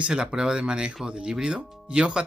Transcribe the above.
Hice la prueba de manejo del híbrido y ojo.